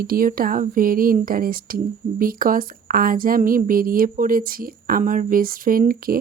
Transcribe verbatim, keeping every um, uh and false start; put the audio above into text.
ভিডিওটা very interesting, because আজ আমি বেরিয়ে পড়েছি আমার বেস্ট ফ্রেন্ডকে।